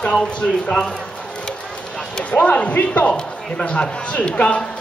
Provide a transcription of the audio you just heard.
高志刚，我喊 Hito，你们喊志刚。